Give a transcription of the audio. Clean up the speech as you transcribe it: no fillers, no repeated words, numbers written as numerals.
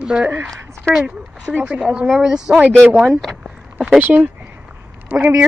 But it's really pretty, guys. Remember, this is only day one of fishing. We're gonna be